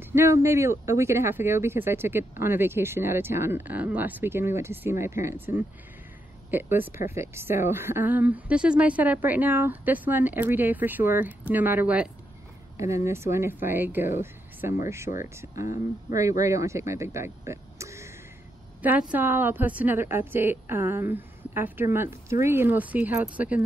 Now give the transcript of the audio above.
No, maybe a week and a half ago, because I took it on a vacation out of town last weekend. We went to see my parents and it was perfect. So this is my setup right now. This one every day for sure, no matter what. And then this one if I go somewhere short, where I don't want to take my big bag. But that's all. I'll post another update after month 3 and we'll see how it's looking.